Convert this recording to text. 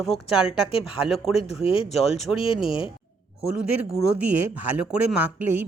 ভোগ চালটাকে ভালো করে ধুয়ে জল ঝরিয়ে নিয়ে হলুদের গুঁড়ো দিয়ে ভালো করে মাখলেই।